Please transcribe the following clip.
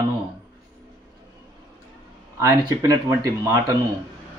ఆయన చెప్పినటువంటి మాటను.